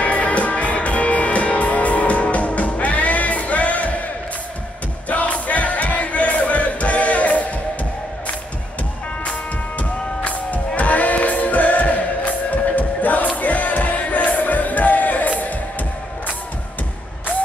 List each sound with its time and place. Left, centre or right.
0.0 s music: left
5.0 s music: left
9.2 s music: left